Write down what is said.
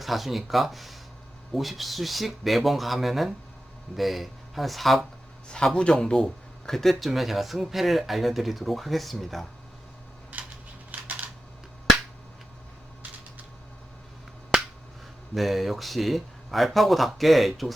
4수니까 50수씩 4번 가면은 네, 한 4부 정도 그때쯤에 제가 승패를 알려드리도록 하겠습니다. 네, 역시 알파고답게 이쪽.